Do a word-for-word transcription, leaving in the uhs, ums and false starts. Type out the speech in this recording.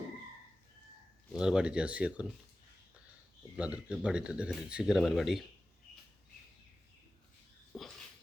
ওনার বাড়িতে আছি এখন, আপনাদেরকে বাড়িতে দেখা দিচ্ছি, গ্রামের বাড়ি।